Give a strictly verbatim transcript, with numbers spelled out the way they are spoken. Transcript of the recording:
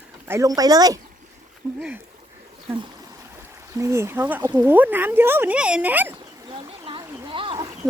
ไปลงไปเลย นี่เขาก็ โอ้โห น้ำเยอะวันนี้เอ็นเอ็น เราเล่นน้ำอีกแล้ว